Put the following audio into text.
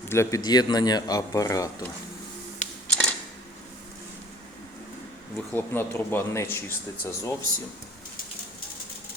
Для під'єднання апарату. Вихлопна труба не чиститься зовсім.